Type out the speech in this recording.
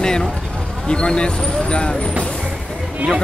Y con eso ya yo.